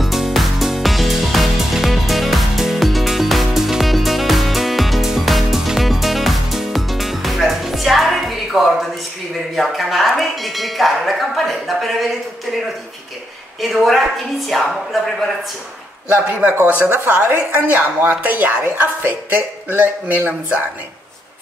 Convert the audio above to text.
Prima di iniziare vi ricordo di iscrivervi al canale, di cliccare la campanella per avere tutte le notifiche. Ed ora iniziamo la preparazione. La prima cosa da fare, andiamo a tagliare a fette le melanzane.